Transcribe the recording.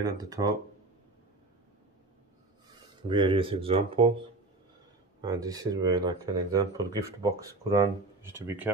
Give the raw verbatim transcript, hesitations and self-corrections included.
At the top, various examples, and this is where like an example gift box Quran used to be kept.